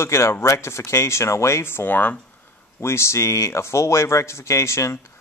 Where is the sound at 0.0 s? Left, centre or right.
Left.